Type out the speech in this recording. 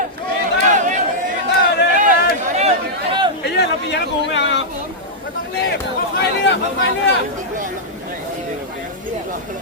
ไอ้เหี้ยเราไปเหี้ยแล้วกูไม่เอา ไม่ต้องรีบค่อยๆเลือกค่อยๆเลือก